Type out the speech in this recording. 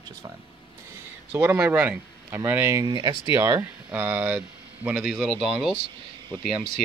Which is fine. So what am I running? I'm running SDR, one of these little dongles with the